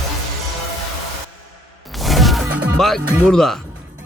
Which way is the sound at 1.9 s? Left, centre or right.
Centre.